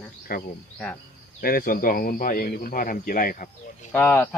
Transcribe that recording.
ครับผม ครับ และในส่วนตัวของคุณพ่อเองนี่คุณพ่อทำกี่ไร่ครับ ก็ถ้า